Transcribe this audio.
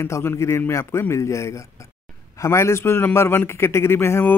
9,000 की रेंज में आपको मिल जाएगा। हमारे लिस्ट में जो नंबर 1 की कैटेगरी में है वो